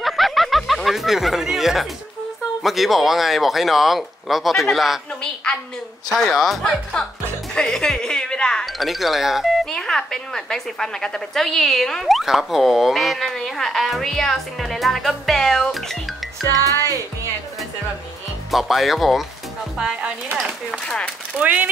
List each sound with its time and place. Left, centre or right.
0.0 s snicker: centre
2.6 s a woman's voice: centre
6.1 s speech: centre
8.7 s a woman's voice: centre
9.7 s a woman's voice: centre
18.5 s a woman's voice: centre
19.8 s speech: centre
20.8 s speech: centre
21.4 s speech: right